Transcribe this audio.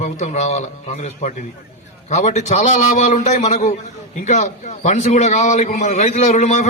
ప్రభుత్వం రావాలి కాంగ్రెస్ పార్టీది. కాబట్టి చాలా లాభాలు ఉంటాయి మనకు. ఇంకా ఫండ్స్ కూడా కావాలి. ఇప్పుడు మన రైతుల రుణమాఫీ.